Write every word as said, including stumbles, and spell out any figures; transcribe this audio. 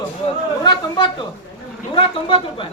ನೂರ ತೊಂಬತ್ತು, ನೂರ ತೊಂಬತ್ತು ರೂಪಾಯಿ.